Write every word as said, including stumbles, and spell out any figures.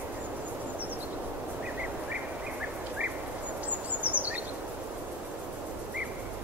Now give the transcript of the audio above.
(no speech)